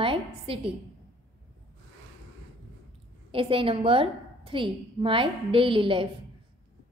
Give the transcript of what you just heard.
My city. Essay number 3, My Daily Life.